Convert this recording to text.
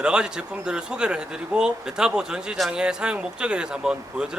여러가지 제품들을 소개를 해드리고 메타보 전시장의 사용 목적에 대해서 한번 보여드려.